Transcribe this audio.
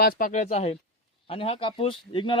5 पाकळ्याचा आहे आणि हा कापूस इग्नाला.